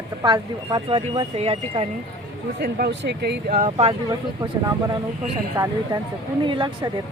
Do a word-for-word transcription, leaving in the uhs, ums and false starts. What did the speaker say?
पाच दिव पाचवा दिवस आहे या ठिकाणी. हुसेन भाऊ शेखही अ, पाच दिवस उपोषण, आमरण उपोषण चालू आहे त्यांचं. कुणीही लक्ष देत.